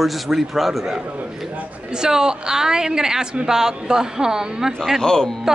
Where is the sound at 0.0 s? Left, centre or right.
Centre.